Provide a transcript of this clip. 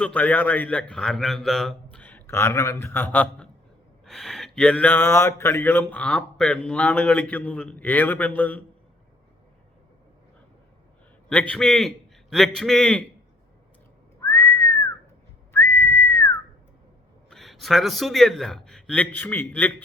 തയ്യാറായില്ല. കാരണം എന്താ? എല്ലാ കളികളും ആ പെണ്ണാണ് കളിക്കുന്നത്. ഏത് പെണ്ണ്? ലക്ഷ്മി. ലക്ഷ്മി, സരസ്വതിയല്ല, ലക്ഷ്മി.